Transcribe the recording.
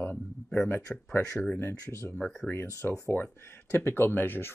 barometric pressure in inches of mercury and so forth. Typical measures.